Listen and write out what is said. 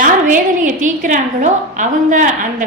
யார் வேதனையை தீர்க்கிறாங்களோ அவங்க அந்த